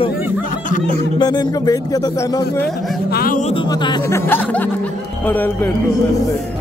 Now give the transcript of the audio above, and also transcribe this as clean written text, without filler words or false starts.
मैंने इनको बेट किया था सैनॉक में। हाँ वो तो पता है। But well played bro, well played.